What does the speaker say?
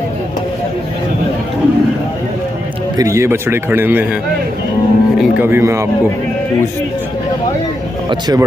फिर ये बछड़े खड़े हुए हैं, इनका भी मैं आपको पूछ अच्छे।